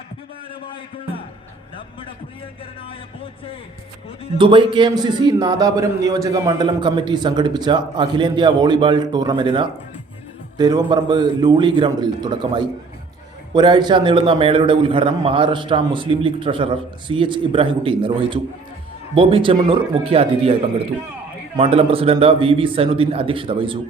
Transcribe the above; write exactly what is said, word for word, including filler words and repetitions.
അഭിമാനമായിട്ടുള്ള നമ്മുടെ പ്രിയങ്കരനായ Boche. Dubai K M C C Nadapuram നിയോജക മണ്ഡലം കമ്മിറ്റി സംഘടിപ്പിച്ച അഖിലേന്ത്യാ വോളിബോൾ ടൂർണമെന്റിന് തെരുവമ്പറമ്പ് ലൂളി ഗ്രൗണ്ടിൽ തുടക്കമായി. ഒരാഴ്ച നീളുന്ന മേളയുടെ ഉദ്ഘാടനം മഹാരാഷ്ട്ര മുസ്ലിം league treasurer C H Ibrahimkutty നിർവഹിച്ചു. ബോബി ചെമ്മണ്ണൂർ മുഖ്യാതിഥിയായി പങ്കെടുത്തു. മണ്ഡലം president V V Sainuddin അധ്യക്ഷത വഹിച്ചു.